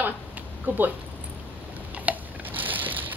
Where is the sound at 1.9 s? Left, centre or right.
Right.